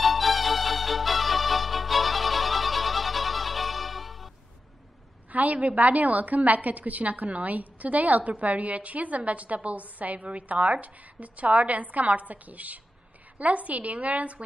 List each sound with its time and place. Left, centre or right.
0.0 s music: centre
5.3 s a woman's voice: right